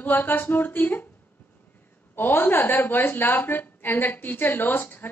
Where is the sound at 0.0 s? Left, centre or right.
Left.